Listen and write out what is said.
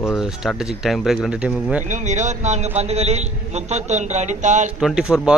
ஒரு strategic time break ரெண்டு டீமுக்குமே. இன்னும் 24 பந்துகளில் 31 அடித்தால் 24.